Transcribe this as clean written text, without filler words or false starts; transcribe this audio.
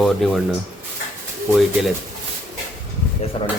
निवडणं पोळी केल्यात या सर्वांनी.